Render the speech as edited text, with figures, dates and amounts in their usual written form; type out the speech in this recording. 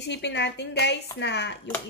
Isipin natin guys na yung